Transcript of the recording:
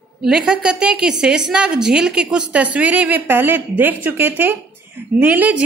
लेखक कहते हैं कि शेषनाग झील की कुछ तस्वीरें वे पहले देख चुके थे। नीली।